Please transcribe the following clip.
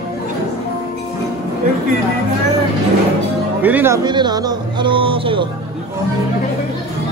Pili na, pili na. Ano sa'yo?